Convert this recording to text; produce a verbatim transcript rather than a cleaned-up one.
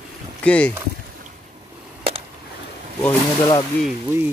Oke. Wah, ini ada lagi. Wih.